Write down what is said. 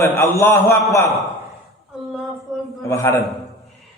আল্লাহু আকবার। আল্লাহু আকবার। এবার হারেন।